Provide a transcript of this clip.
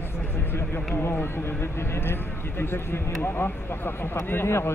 Pouvoir retrouve Ménès qui est actionné au bras par son partenaire.